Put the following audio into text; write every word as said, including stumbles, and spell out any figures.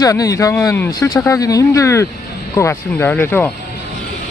않는 이상은 실착하기는 힘들 것 같습니다. 그래서.